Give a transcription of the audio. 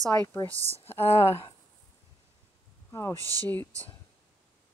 Cypress. Oh shoot.